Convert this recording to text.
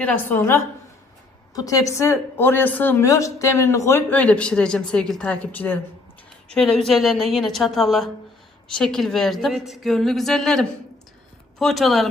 Biraz sonra bu tepsi oraya sığmıyor. Demirini koyup öyle pişireceğim sevgili takipçilerim. Şöyle üzerlerine yine çatalla şekil verdim. Evet gönlü güzellerim. Poğaçalarım.